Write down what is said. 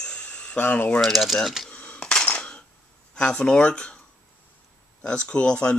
I don't know where I got that. Half an orc. That's cool. I find